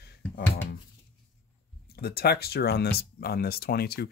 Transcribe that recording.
The texture on this 22